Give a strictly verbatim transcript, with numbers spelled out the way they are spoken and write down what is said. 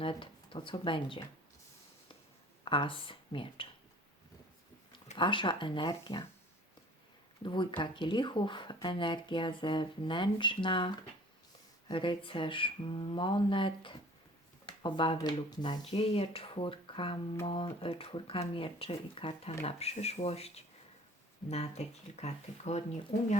To co będzie? As mieczy. Wasza energia. Dwójka kielichów, energia zewnętrzna, rycerz monet, obawy lub nadzieje, czwórka, mo, czwórka mieczy i karta na przyszłość na te kilka tygodni. Umiar.